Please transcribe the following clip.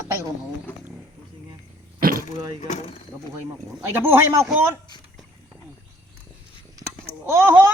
Tay ron ho. Gabuhay ka mo. Gabuhay mo kon. Ay, gabuhay mo kon. Oho.